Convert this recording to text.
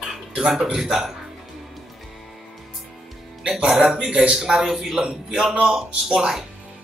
Dengan penderitaan. Ning barat kuwi gawe skenario film kuwi ana sekolah.